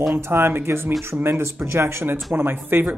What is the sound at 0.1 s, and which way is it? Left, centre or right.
Speech, right.